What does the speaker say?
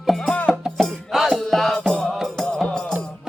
আল্লাহ বলো।